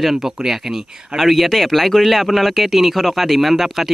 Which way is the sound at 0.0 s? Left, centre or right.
Centre.